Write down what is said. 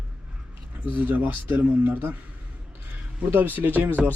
Hızlıca bahsedelim onlardan. Burada bir sileceğimiz var.